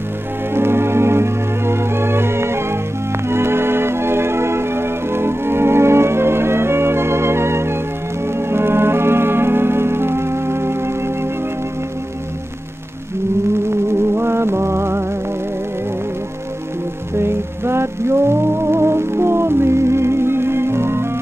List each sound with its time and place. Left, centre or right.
0.6 s music: right
13.7 s music: right
17.2 s music: right